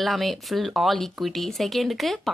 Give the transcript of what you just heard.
எல்லாமே full all equity. செகண்டுக்கு.